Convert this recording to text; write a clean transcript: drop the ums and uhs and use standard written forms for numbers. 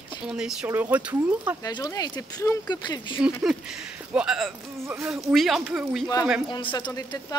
On est sur le retour. La journée a été plus longue que prévu. Bon, oui, un peu, oui, quand même. On ne s'attendait peut-être pas.